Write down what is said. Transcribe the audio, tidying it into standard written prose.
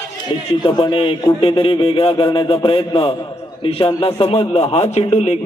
निश्चितपणे कुठेतरी वेगळा करण्याचा प्रयत्न. निशांतला समजलं हा चेंडू लेग.